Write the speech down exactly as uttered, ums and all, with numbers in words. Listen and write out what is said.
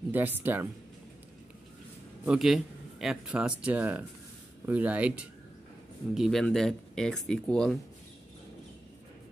That's term. Okay, at first uh, we write given that x equal.